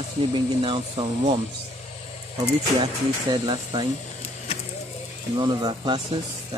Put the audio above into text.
Actually bringing out some worms, of which we actually said last time in one of our classes.